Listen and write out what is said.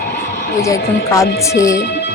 ওই যে একজন কাঁদছে।